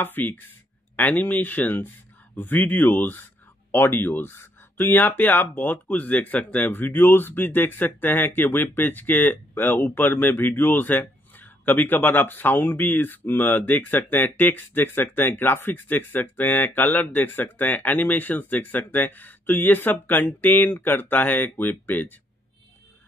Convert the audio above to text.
Graphics, animations, videos, audios. तो यहाँ पे आप बहुत कुछ देख सकते हैं, वीडियोस भी देख सकते हैं कि वेब पेज के ऊपर में वीडियोस है। कभी कभार आप साउंड भी देख सकते हैं, टेक्स्ट देख सकते हैं, ग्राफिक्स देख सकते हैं, कलर देख सकते हैं, एनिमेशंस देख सकते हैं। तो ये सब कंटेन करता है एक वेब पेज।